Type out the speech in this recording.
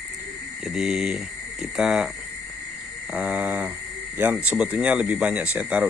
Jadi kita yang sebetulnya lebih banyak saya taruh.